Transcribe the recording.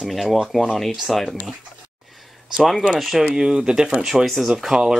I walk one on each side of me. So I'm going to show you the different choices of collar.